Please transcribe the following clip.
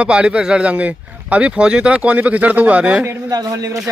पहाड़ी पर चढ़ जाएंगे। अभी फौजी इतना कोनी पे खिचड़ते हुए आ रहे हैं।